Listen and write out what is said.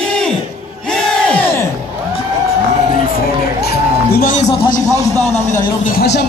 1. 음악에서 다시 카운트다운 합니다. 여러분들 다시 한번.